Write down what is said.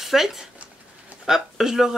Fait, hop, je le